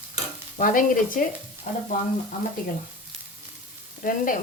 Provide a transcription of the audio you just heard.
வதங்கிருச்சு. அடுப்பு அமர்த்திக்கலாம்.